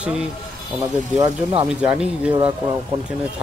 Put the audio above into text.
ওনাদের দেওয়ার জন্য। আমি জানি যে ওরা কোনখানে।